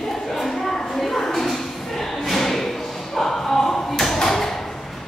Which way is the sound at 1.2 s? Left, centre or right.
Centre.